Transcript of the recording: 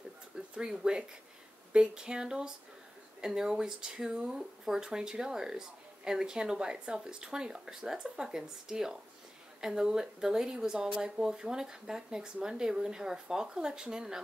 The 3 wick big candles, and they're always 2 for $22. And the candle by itself is $20. So that's a fucking steal. And the lady was all like, well, if you want to come back next Monday, we're going to have our fall collection in. And I'm